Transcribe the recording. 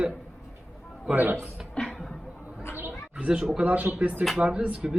Koyarak. Bize o kadar çok destek verdiniz ki.